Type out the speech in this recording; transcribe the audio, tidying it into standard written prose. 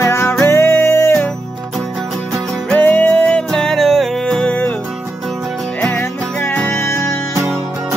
I read red letters and the ground.